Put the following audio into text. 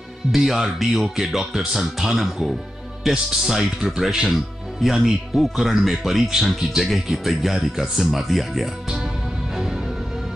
DRDO के doctor Santhanam को test site preparation यानी पोकरण में परीक्षण की जगह की तैयारी का जिम्मा दिया गया।